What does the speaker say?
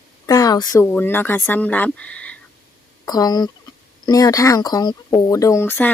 90 เนาะค่ะสำหรับ ของ แนวทางของปู่ดงสร้าง